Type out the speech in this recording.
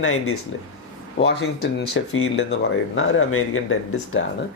90s Washington Sheffield എന്ന് പറയുന്ന ഒരു അമേരിക്കൻ ഡെന്റിസ്റ്റാണ്.